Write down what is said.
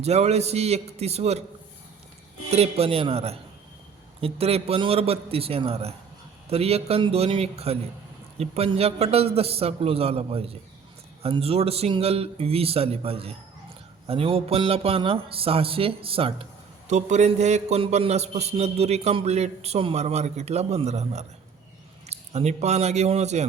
ज्यावेळेस ही 31वर 53 येणार आहे, ही 53वर 32 येणार आहे, तर 1 आणि 2 वीक खाली ही पंजा कटच दस्सा क्लोज आला पाहिजे आणि जोड सिंगल 20 आली पाहिजे आणि ओपनला पाहना 660. तोपर्यंत ह्या 49पासून दुरी कंप्लीट सोमवार मार्केटला बंद राहणार आहे आणि पाना घेऊनच येणार.